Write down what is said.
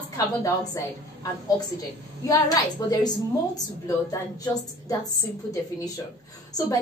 Carbon dioxide and oxygen. You are right, but there is more to blood than just that simple definition. So by